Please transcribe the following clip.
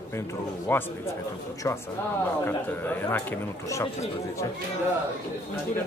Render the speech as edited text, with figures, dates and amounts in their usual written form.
Pentru oaspeți, pentru Pucioasa, a marcat Enache minutul 17.